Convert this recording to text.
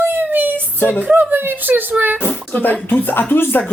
Miejsce, krowy mi przyszły. Tutaj, tu, a tu jest.